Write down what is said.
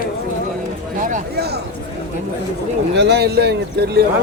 அங்கெல்லாம் இல்லை, இங்கே தெரியல.